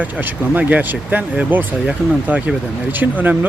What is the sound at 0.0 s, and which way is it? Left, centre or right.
Speech, right.